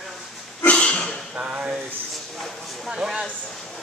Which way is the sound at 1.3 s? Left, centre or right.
Right.